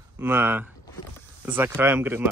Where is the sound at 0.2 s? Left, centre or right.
Centre.